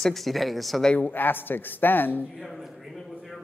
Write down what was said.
60 days, so they asked to extend. Do you have an agreement with